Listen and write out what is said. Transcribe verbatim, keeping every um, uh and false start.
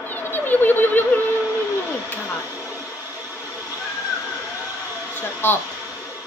God. Shut up.